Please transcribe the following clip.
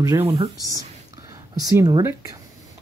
Jalen Hurts. Haason Reddick.